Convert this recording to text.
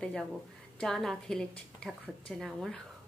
যাব, চা না খেলে ঠিকঠাক হচ্ছে না আমার।